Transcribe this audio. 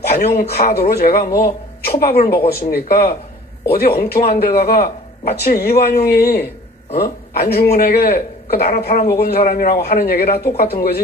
관용 카드로 제가 뭐 초밥을 먹었습니까? 어디 엉뚱한 데다가 마치 이완용이 안중근에게 그 나라 팔아먹은 사람이라고 하는 얘기랑 똑같은 거지.